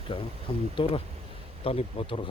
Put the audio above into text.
자, 한번 돌아다녀 보도록.